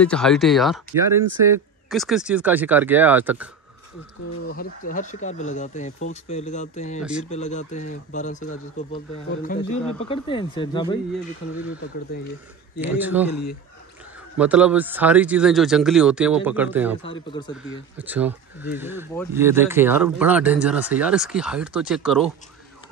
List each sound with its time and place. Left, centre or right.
0.0 s speech: centre
4.5 s speech: left
7.0 s speech: centre
7.2 s speech: centre
12.8 s speech: centre
14.4 s speech: centre
17.0 s speech: centre
17.9 s speech: centre